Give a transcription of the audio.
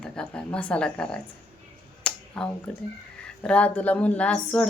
कापाय मसाला करायचा. अवघड आहे. राधूला म्हणलं आज सोड.